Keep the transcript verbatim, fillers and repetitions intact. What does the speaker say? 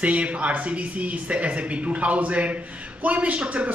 SAFE, R C D C, S A P two thousand, कोई भी structure का।